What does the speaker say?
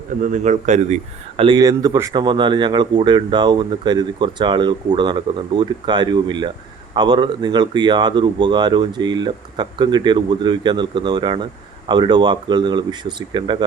എന്ന് നിങ്ങൾ കരുതി, അല്ലെങ്കിൽ എന്ത് പ്രശ്നം വന്നാലും ഞങ്ങൾ കൂടെ ഉണ്ടാവുമെന്ന് കരുതി കുറച്ച് ആളുകൾ കൂടെ നടക്കുന്നുണ്ട്. ഒരു കാര്യവുമില്ല. അവർ നിങ്ങൾക്ക് യാതൊരു ഉപകാരവും ചെയ്യില്ല. തക്കം കിട്ടിയാൽ ഉപദ്രവിക്കാൻ നിൽക്കുന്നവരാണ്. അവരുടെ വാക്കുകൾ നിങ്ങൾ വിശ്വസിക്കേണ്ട.